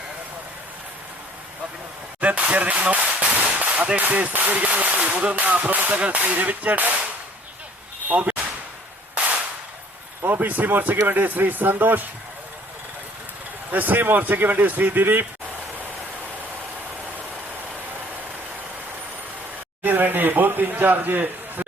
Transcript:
ചേർന്നിരിക്കുന്നു. അദ്ദേഹത്തെ സ്വീകരിക്കുന്നതിന് വേണ്ടി മുതിർന്ന പ്രവർത്തകർ ശ്രീ രവിച്ചേട്ടൻ, OBC മോർച്ചയ്ക്ക് വേണ്ടി ശ്രീ സന്തോഷ്, SC മോർച്ചയ്ക്ക് വേണ്ടി ശ്രീ ദിലീപ്, വേണ്ടി booth in charge.